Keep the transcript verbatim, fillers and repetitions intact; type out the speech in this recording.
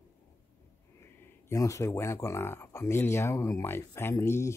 Yo no soy buena con la familia, my family.